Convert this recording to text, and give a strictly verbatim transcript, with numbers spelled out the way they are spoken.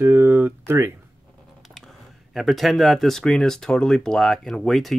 Two, three. And pretend that the screen is totally black and wait till